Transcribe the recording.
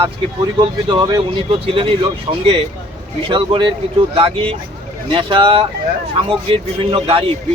আজকে পরিকল্পিতভাবে উনি তো ছিলেনই, সঙ্গে বিশালগড়ের কিছু দাগি নেশা সামগ্রীর বিভিন্ন গাড়ি,